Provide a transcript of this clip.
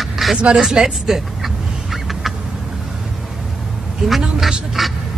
Das war das Letzte. Gehen wir noch ein paar Schritte?